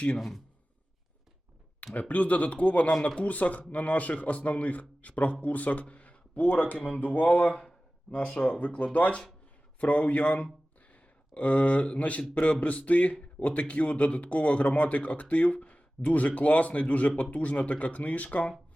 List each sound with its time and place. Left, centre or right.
0.2 s speech: centre
1.9 s speech: left
6.7 s a sound: left
8.1 s speech: left